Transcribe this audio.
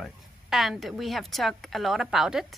And we have talked a lot about it.